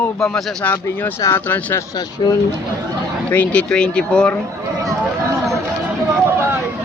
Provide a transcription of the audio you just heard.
Ba masasabi nyo sa Traslacion 2024?